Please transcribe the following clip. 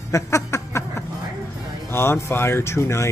On fire tonight.